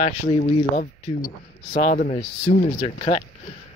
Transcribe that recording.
Actually, we love to saw them as soon as they're cut.